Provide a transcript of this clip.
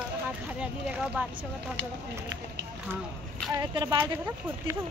हरियाली रहेगा और बारिश होगा तो और ज़्यादा ठंडा लगेगा। हाँ। और तेरा बाल देखो ना, फुर्ती से।